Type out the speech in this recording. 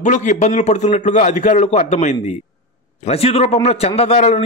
డబ్బులకు ఇబ్బందులు పడుతున్నట్లుగా అధికారులకు అర్థమైంది. రసీదు రూపంలో చందాదారుల